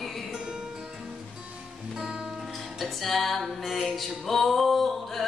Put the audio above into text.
But time makes you bolder.